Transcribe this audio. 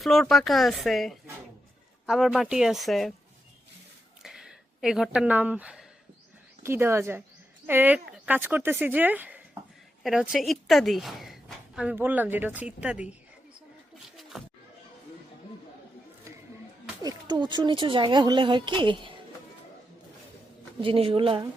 Floor পাকা আছে, আবার মাটি আছে। এই ঘরটার নাম কি দেওয়া যায়? এর কাজ করতেছি যে, এটা হচ্ছে ইত্যাদি। আমি বললাম যে এটা হচ্ছে ইত্যাদি। একটু উঁচু নিচু জায়গা হলে হয় কি জিনিসগুলা।